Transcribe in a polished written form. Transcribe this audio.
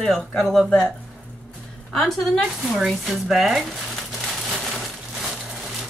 Sale. Gotta love that. On to the next Maurices bag.